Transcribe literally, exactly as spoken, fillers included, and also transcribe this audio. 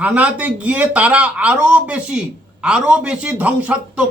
থানাতে গিয়ে তারা আরও বেশি আরও বেশি ধ্বংসাত্মক।